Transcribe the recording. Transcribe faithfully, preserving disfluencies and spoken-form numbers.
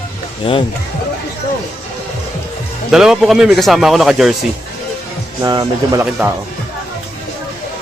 Yan. Dalawa po kami, may kasama ako naka-jersey na medyo malaking tao.